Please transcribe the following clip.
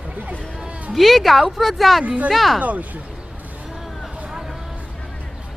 გიგა, უფრო ძალიან გინდა?